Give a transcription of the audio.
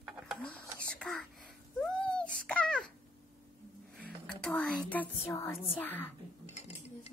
Мишка, Мишка! Кто эта тетя?